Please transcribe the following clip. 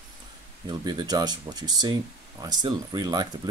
You'll be the judge of what you see. I still really like the blue.